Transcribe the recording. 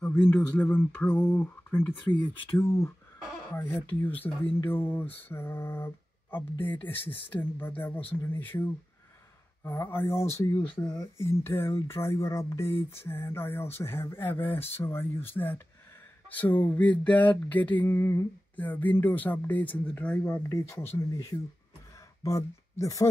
Windows 11 Pro 23H2, I had to use the Windows Update Assistant, but that wasn't an issue. I also use the Intel driver updates, and I also have Avast, so I use that. So with that, getting the Windows updates and the driver updates wasn't an issue. But the first